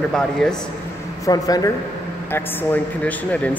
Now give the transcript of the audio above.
Underbody is. Front fender, excellent condition. I didn't